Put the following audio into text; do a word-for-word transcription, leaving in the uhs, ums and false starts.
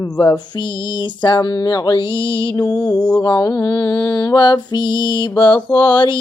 وفي سمعي نورا وفي بصري.